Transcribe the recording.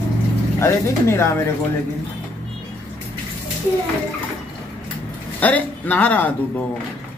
अरे दिख नहीं रहा मेरे को, लेकिन अरे नहा रहा तू तो।